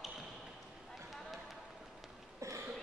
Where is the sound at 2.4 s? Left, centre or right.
Right.